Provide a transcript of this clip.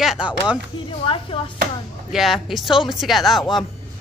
Get that one. He didn't like it last time. Yeah, he's told me to get that one.